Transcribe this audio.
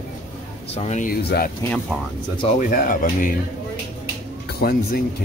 So I'm going to use tampons. That's all we have. I mean, cleansing.